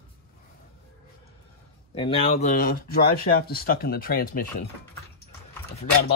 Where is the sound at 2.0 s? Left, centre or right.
Centre.